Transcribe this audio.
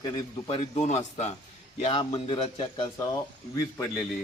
ठिकाणी दुपारी 2 वाजता या मंदिराच्या कळसावर वीज पडलेली.